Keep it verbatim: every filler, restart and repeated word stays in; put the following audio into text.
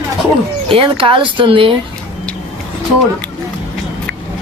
ఏం కాలుస్తుంది? చూడు.